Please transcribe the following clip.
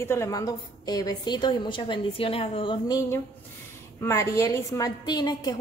Le mando besitos y muchas bendiciones a los dos niños. Marielis Martínez, que es